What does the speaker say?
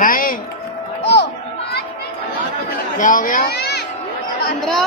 नहीं, क्या हो गया? 15।